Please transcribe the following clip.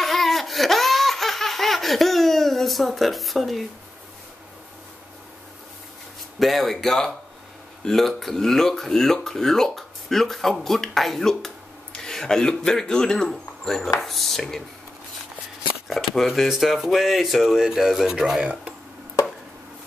That's not that funny. There we go. Look, look, look, look. Look how good I look. I look very good in the... Enough singing. Got to put this stuff away so it doesn't dry up.